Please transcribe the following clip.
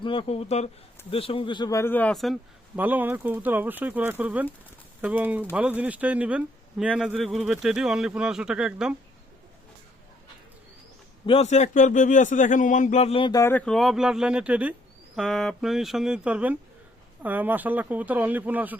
আপনারা কবুতর দেশ এবং দেশের বাইরে যারা আছেন, ভালো মানের কবুতর অবশ্যই ক্রয় করবেন এবং ভালো জিনিসটাই নেবেন। মিয়া নাজিরি গ্রুপের টেডি অনলি 1500 টাকা একদম। বিয়ার্স, এক পেয়ার বেবি আছে দেখেন, ওমান ব্লাড লাইনে, ডাইরেক্ট র ব্লাড লাইনে টেডি, আপনারা নিঃসন্দেহে নিতে পারবেন। মাশাল্লাহ, কবুতর অনলি 1500।